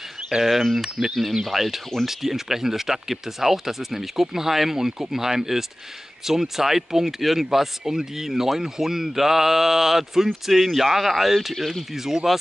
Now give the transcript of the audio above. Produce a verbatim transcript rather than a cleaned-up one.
Ähm, mitten im Wald. Und die entsprechende Stadt gibt es auch, das ist nämlich Kuppenheim, und Kuppenheim ist zum Zeitpunkt irgendwas um die neunhundertfünfzehn Jahre alt, irgendwie sowas.